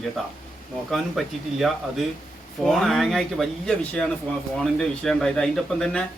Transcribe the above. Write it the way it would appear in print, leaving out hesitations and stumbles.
കേട്ടാ, നോക്കാനും പറ്റിയിട്ടില്ല. അത് ഫോൺ ഹാങ് ആയിട്ട് വലിയ വിഷയമാണ് ഫോണിന്റെ വിഷയം ഉണ്ടായത്. അതിന്റെ ഒപ്പം തന്നെ.